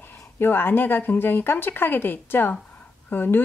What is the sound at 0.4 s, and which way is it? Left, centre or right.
A woman's voice, left.